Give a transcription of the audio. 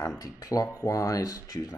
anti-clockwise, choosing